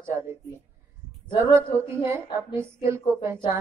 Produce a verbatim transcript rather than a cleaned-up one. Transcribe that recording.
पहुंचा देती है। जरूरत होती है अपनी स्किल को पहचान।